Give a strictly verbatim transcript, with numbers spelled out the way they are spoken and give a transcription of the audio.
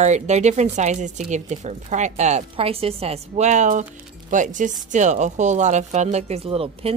They're different sizes to give different pri- uh, prices as well, but just still a whole lot of fun. Look, there's a little pin.